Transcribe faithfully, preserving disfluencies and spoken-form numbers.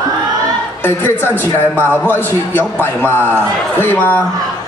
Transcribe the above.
哎，可以站起来嘛，好不好？一起摇摆嘛，可以吗？